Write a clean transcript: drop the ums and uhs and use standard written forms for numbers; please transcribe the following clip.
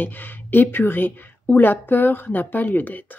Épurée, où la peur n'a pas lieu d'être.